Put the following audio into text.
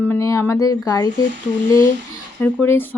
মানে আমাদের গাড়িতে তুলে করে।